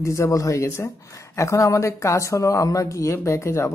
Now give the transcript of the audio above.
Disable হয়ে গেছে। এখন আমাদের কাজ হলো আমরা গিয়ে ব্যাকে যাব।